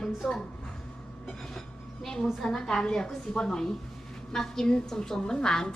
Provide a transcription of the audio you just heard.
บิ่งส่ง แม่มึงสถานการณ์แล้วก็สิบ่หน่อย มากินสมๆหวานๆ